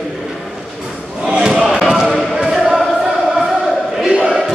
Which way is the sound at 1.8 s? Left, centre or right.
Centre.